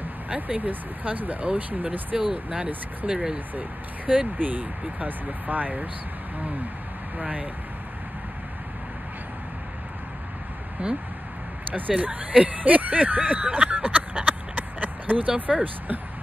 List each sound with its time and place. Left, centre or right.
0.3 s speech: right
2.3 s speech: right
3.5 s speech: right
7.2 s speech: right
10.8 s speech: right
12.0 s speech: right